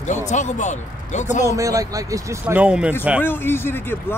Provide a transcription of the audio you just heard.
Don't talk about it. Don't come on, man. Like it's just like it's real easy to get blind.